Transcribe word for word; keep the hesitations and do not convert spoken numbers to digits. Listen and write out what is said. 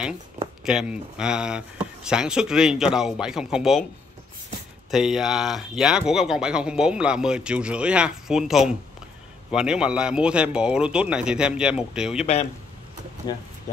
Kèm à, sản xuất riêng cho đầu bảy không không bốn. Thì à, giá của con bảy không không bốn là mười triệu rưỡi ha, full thùng. Và nếu mà là mua thêm bộ Bluetooth này thì thêm cho em một triệu giúp em nha.